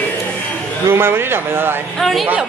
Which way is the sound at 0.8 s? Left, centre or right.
Right.